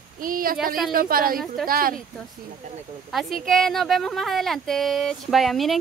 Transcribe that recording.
Y ya está listo para disfrutar. Chilitos. Sí. Así que nos vemos más adelante. Vaya, miren.